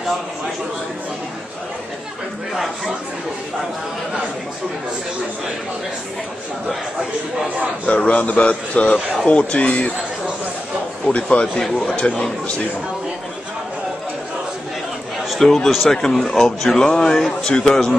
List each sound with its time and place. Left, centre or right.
7.9 s a man's voice: left
11.1 s a man's voice: left
15.4 s speech: centre